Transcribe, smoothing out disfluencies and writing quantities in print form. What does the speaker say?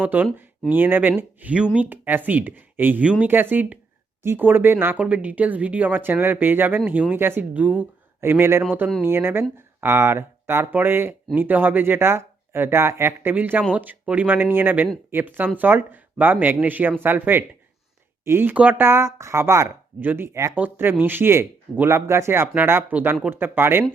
মতন নিয়ে নেবেন হিউমিক অ্যাসিড। এই হিউমিক অ্যাসিড কি করবে না করবে ডিটেলস ভিডিও আমার চ্যানেলে পেয়ে যাবেন। Humic acid 2 ml এর মতন নিয়ে নেবেন। আর তারপরে নিতে হবে যেটা, এটা 1 টেবিল চামচ পরিমাণে নিয়ে নেবেন এপসাম সল্ট বা ম্যাগনেসিয়াম সালফেট। এই কটা খাবার যদি একত্রে মিশিয়ে গোলাপ গাছে আপনারা প্রদান করতে পারেন।